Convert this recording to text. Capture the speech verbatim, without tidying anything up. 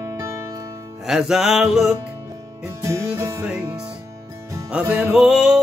As I look into the face of an old